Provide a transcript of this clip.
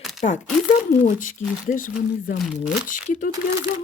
Так, і замочки. Де ж вони, замочки? Тут я замочки.